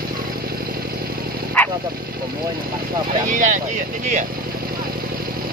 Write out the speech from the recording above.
6 ខ្ញុំបាក់សព ញីដែរញីញី។